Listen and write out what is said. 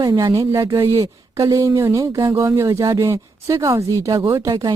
များနှင့်လက်တွဲ၍ကလေးမြို့နှင့်ဂန့်ဂေါမြို့အကြားတွင်စစ်ကောင်စီတပ်ကိုတိုက်ခိုက်